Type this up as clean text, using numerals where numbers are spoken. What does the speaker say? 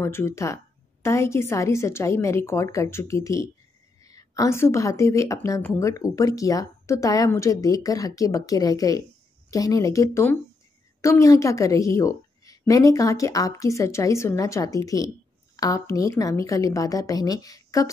मौजूद था। ताया की सारी सच्चाई मैं रिकॉर्ड कर चुकी थी। आंसू बहाते हुए अपना घूंघट ऊपर किया तो ताया मुझे देखकर हक्के बक्के रह गए। कहने लगे, तुम यहाँ क्या कर रही हो? मैंने कहा कि आपकी सच्चाई सुनना चाहती थी। आप नेक नामी का लिबादा पहने कब।